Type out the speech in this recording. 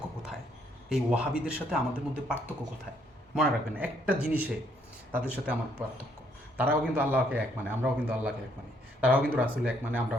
কোথায়? এই ওয়াহাবিদের সাথে আমাদের মধ্যে পার্থক্য কোথায়? মনে রাখবেন, একটা জিনিসে তাদের সাথে আমার পার্থক্য। তারাও কিন্তু আল্লাহকে এক মানে, আমরাও কিন্তু আল্লাহকে এক মানি। তারাও কিন্তু রাসূল এক মানে, আমরা।